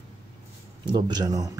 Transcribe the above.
Dobře, no.